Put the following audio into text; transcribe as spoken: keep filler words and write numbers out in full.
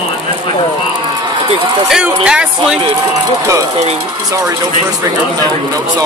Ooh, Ashley. Sorry, no first finger. No, no, sorry.